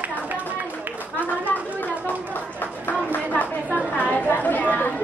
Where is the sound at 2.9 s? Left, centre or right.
Left.